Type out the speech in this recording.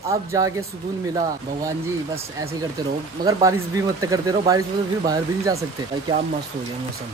अब जाके सुकून मिला। भगवान जी बस ऐसे ही करते रहो, मगर बारिश भी मत करते रहो, बारिश में तो फिर बाहर भी नहीं जा सकते। भाई क्या मस्त हो गया मौसम।